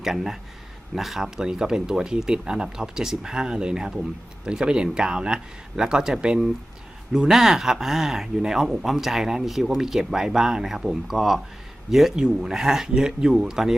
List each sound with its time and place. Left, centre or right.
0.0 s speech: centre